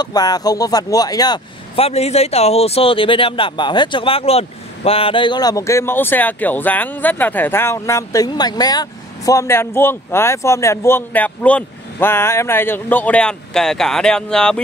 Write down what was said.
Và không có phạt nguội nhá. Pháp lý giấy tờ hồ sơ thì bên em đảm bảo hết cho các bác luôn. Và đây cũng là một cái mẫu xe kiểu dáng rất là thể thao, nam tính mạnh mẽ, form đèn vuông. Đấy, form đèn vuông đẹp luôn. Và em này được độ đèn, kể cả đèn.